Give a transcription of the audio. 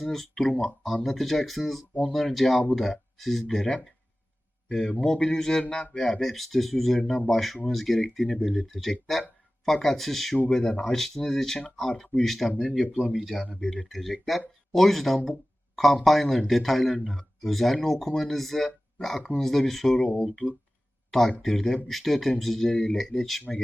Durumu anlatacaksınız. Onların cevabı da sizlere mobil üzerinden veya web sitesi üzerinden başvurmanız gerektiğini belirtecekler. Fakat siz şubeden açtığınız için artık bu işlemlerin yapılamayacağını belirtecekler. O yüzden bu kampanyaların detaylarını özenle okumanızı ve aklınızda bir soru olduğu takdirde müşteri temsilcileriyle iletişime